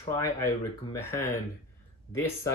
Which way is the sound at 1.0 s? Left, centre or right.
Centre.